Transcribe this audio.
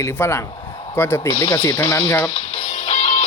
หรือฝรั่งก็จะติดลิขสิทธิ์ทั้งนั้นครับ